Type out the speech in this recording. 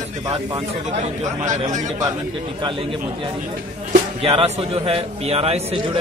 उसके बाद 500 के करीब जो हमारे रेवेन्यू डिपार्टमेंट के टीका लेंगे मोतिहारी में, 1100 जो है PRI से जुड़े।